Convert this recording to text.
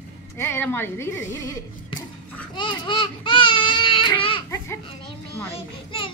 এরা মারে রে রে রে রে মারে।